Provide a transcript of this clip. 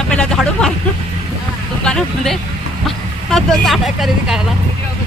पहिला झाडू मार दुकानामध्ये, आता साड्या खरेदी करायला.